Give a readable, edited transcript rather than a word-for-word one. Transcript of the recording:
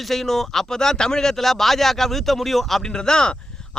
செய்யணும், அப்பதான் தமிழகத்தில் பாஜக வீழ்த்த முடியும் அப்படின்றதான்.